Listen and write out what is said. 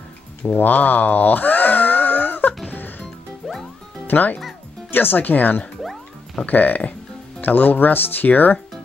Wow. Can I? Yes, I can. Okay. Got a little rest here.